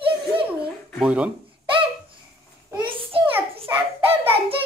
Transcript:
Diyebilir miyim? Buyurun. Ben resim yapsam ben bence.